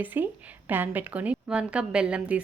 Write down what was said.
Pan పెట్టుకొని 1 cup బెల్లం.